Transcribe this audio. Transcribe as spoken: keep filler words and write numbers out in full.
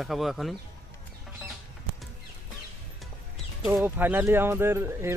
দেখাবো এখনই। তো ফাইনালি আমাদের।